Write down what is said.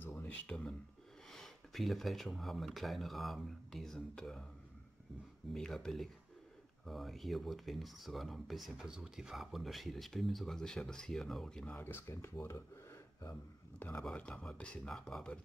So nicht stimmen. Viele Fälschungen haben einen kleinen Rahmen, die sind mega billig. Hier wurde wenigstens sogar noch ein bisschen versucht, die Farbunterschiede. Ich bin mir sogar sicher, dass hier ein Original gescannt wurde, dann aber halt nochmal ein bisschen nachbearbeitet.